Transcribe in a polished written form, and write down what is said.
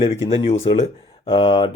ലഭിക്കുന്ന ന്യൂസുകൾ.